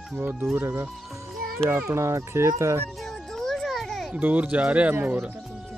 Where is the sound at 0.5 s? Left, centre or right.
Right.